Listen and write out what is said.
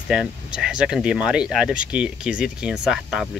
حتى كن démarrer عاد باش كيزيد كينصح الطابلو.